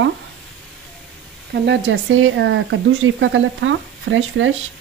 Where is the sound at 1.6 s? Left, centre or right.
Right.